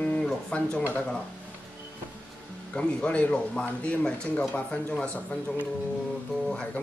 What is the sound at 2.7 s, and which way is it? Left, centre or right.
Speech, centre.